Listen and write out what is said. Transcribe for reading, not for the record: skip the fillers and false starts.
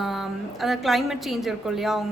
அதாவது climate change இருக்கும் இல்லையா?